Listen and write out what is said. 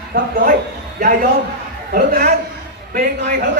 ครับน้อยอย่ายอมขอลูกนานเบรกหน่อยขอลูก